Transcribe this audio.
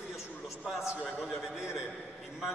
Sullo spazio e voglia vedere immagini.